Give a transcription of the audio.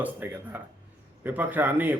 వస్తాయి కదా. విపక్ష అన్ని.